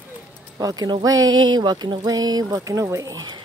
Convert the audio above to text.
Walking away, walking away, walking away.